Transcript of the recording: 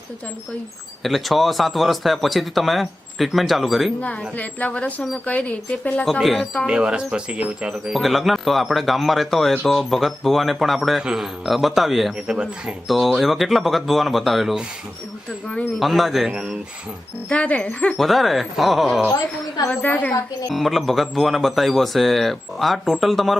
તો ચાલુ કરી. એટલે 6-7 વર્ષ થયા પછીથી તમે ટ્રીટમેન્ટ ચાલુ કરી? ના, એટલે એટલા વર્ષ અમે કરી તે પહેલા તો અમારે 3 2 વર્ષ પછી જેવું ચાલુ કર્યું. ઓકે, લગ્ન તો આપણે ગામમાં રહેતા હોય તો ભગત ભુવાને પણ આપણે બતાવીએ. એ તો બતાવે. તો એવા કેટલા ભગત ભુવાને બતાવેલું? હું તો ગણી નહીં. અંદાજે? વધારે. વધારે? ઓહો. વધારે. મતલબ ભગત ભુવાને બતાવ્યું હશે. આ ટોટલ તમારો.